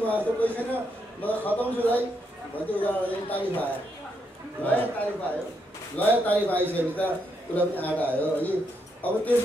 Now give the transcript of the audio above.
जस्तो कोही छैन, म त खतम छु भाइ भन्थ्यो। उताबाट चाहिँ तारिफ आयो, लय तारिफ आयो, लय तारिफ आइसकेपछि त उसलाई पनि आँट आयो है। अब त्यस।